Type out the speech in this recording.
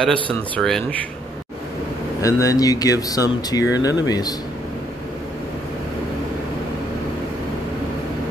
Medicine syringe, and then you give some to your anemones.